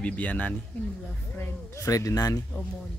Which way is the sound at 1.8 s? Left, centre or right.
Left.